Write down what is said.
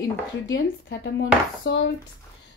Ingredients: cardamom, salt,